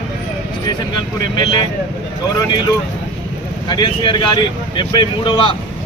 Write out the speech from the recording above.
Station Ghanpur MLA గౌరవనీయులు కడియం శ్రీహరి గారి 73వ.